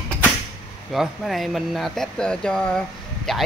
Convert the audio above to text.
Rồi máy này mình test cho chạy.